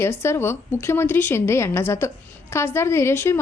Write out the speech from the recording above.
सर्व मुख्यमंत्री शिंदे यांना जातं. खासदार धैर्यशील.